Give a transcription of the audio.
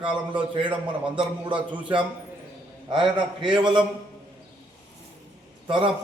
కాలంలో చేయడం మనం అందరం కూడా చూశాం. ఆయన కేవలం తన